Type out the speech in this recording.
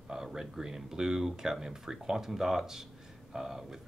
Red, green, and blue cadmium-free quantum dots with